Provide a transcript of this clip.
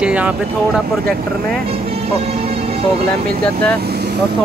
यहाँ पे थोड़ा प्रोजेक्टर में फॉग लैम्प मिल जाता है और।